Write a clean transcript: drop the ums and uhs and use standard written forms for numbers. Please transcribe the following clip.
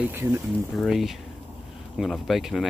Bacon and brie. I'm going to have a bacon and